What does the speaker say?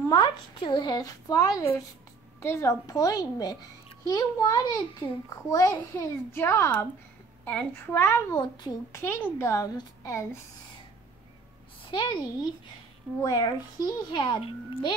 Much to his father's disappointment, he wanted to quit his job and travel to kingdoms and cities where he had been.